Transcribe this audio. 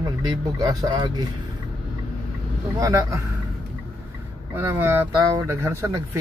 Maglibog asa agi. So mana mga tao daghan sa nag.